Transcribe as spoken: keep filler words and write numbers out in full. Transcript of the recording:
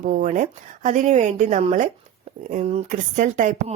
പോവാണ്. അതിനുവേണ്ടി നമ്മൾ ക്രിസ്റ്റൽ ടൈപ്പ്.